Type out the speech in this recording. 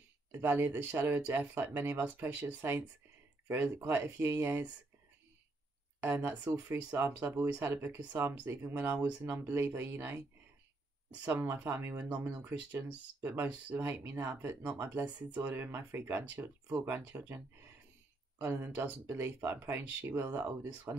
The valley of the shadow of death, like many of us precious saints, for quite a few years. And that's all through Psalms. I've always had a book of Psalms, even when I was an unbeliever, you know. Some of my family were nominal Christians, but most of them hate me now, but not my blessed daughter and my four grandchildren. One of them doesn't believe, but I'm praying she will, that oldest one.